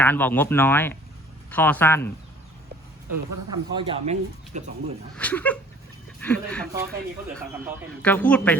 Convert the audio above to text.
การบอกงบน้อย ท่อสั้น เออเพราะถ้าทำท่อยาวแม่งเกือบ20,000นะ ก็เลยทำท่อแค่นี้ก็เหลือตังค์ทำท่อแค่นี้ ก็พูดไป